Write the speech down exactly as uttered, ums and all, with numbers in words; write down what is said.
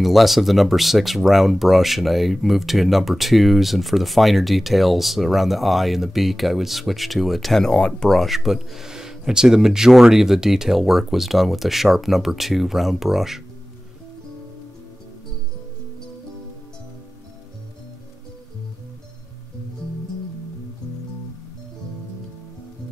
Less of the number six round brush, and I moved to number twos, and for the finer details around the eye and the beak, I would switch to a ten aught brush, but I'd say the majority of the detail work was done with the sharp number two round brush.